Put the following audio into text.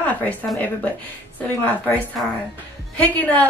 Not my first time ever, but it's gonna be my first time picking up.